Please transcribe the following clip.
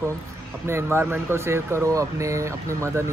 अपने एनवायरनमेंट को सेव करो, अपने मदर।